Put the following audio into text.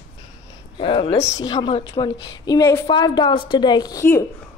Let's see how much money. We made $5 today here.